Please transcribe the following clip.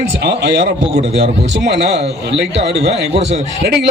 யாரும் போகக்கூடாது, யாரும் போக, சும்மா நான் லைட்டாக ஆடுவேன். என் கூட ரெடிங்களா?